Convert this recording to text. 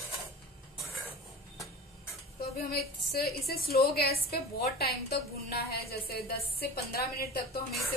तो अभी हमें इसे स्लो गैस पे बहुत टाइम तक भूनना है, जैसे 10 से 15 मिनट तक तो हमें इसे।